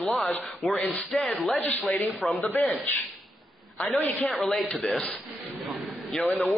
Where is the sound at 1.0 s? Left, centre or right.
Centre.